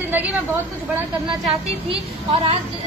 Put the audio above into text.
ज़िंदगी में बहुत कुछ बड़ा करना चाहती थी और आज।